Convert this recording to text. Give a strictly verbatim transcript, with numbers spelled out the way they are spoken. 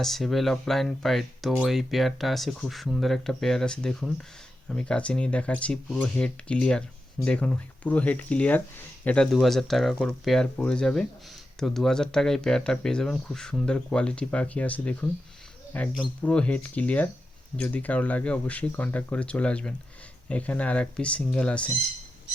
Several offline pint, তো এই পেয়ারটা আছে, খুব সুন্দর একটা পেয়ার আছে। দেখুন আমি কাছে নিয়ে দেখাচ্ছি, পুরো হেড ক্লিয়ার, দেখুন পুরো হেড ক্লিয়ার। এটা দু হাজার টাকা করে পেয়ার পড়ে যাবে। তো দু হাজার টাকায় পেয়ারটা পেয়ে যাবেন। খুব সুন্দর কোয়ালিটি পাখি আছে, দেখুন একদম পুরো হেড ক্লিয়ার। যদি কারো লাগে অবশ্যই কন্ট্যাক্ট করে চলে আসবেন। এখানে আর এক পিস সিঙ্গেল আছে।